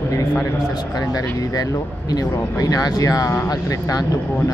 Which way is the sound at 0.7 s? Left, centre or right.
Left.